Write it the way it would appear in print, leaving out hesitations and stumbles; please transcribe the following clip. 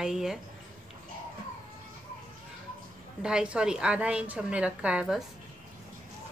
है, आधा इंच हमने रखा है बस।